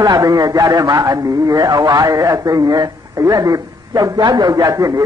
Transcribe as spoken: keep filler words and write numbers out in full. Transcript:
လှပင်ရဲ့ကြားထဲမှာ အနီရဲ့ အဝါရဲ့ အစိမ်းရဲ့ အရွက်တွေ ပျောက်ကြားပျောက်ကြားဖြစ်နေ။